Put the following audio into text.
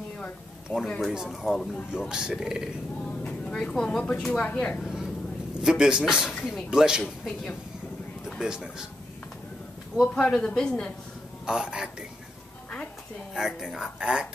New York. Born and raised in Harlem, New York City. Very cool. And what brought you out here? The business. Excuse me. Bless you. Thank you. The business. What part of the business? Acting. Acting. Acting. I act.